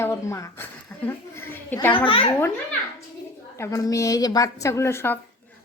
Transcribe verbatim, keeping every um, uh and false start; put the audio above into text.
ওর মা, এটা আমার বোন, এটা আমার মেয়ে, এই যে বাচ্চাগুলো সব।